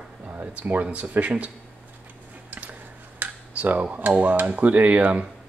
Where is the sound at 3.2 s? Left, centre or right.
Right.